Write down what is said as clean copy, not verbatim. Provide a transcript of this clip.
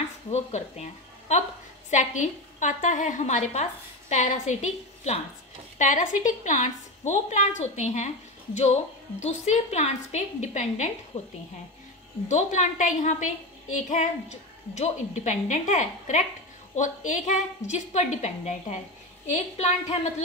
Work करते हैं। अब सेकंड आता है हमारे पास parasitic plants. Parasitic plants वो प्लांट्स होते हैं जो दूसरे प्लांट्स पे डिपेंडेंट होते हैं। दो प्लांट है यहाँ पे, एक है जो डिपेंडेंट है, करेक्ट, और एक है जिस पर डिपेंडेंट है। एक प्लांट है मतलब।